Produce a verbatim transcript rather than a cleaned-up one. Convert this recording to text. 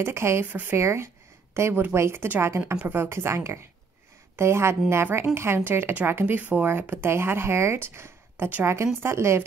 The cave for fear they would wake the dragon and provoke his anger. They had never encountered a dragon before, but they had heard that dragons that lived.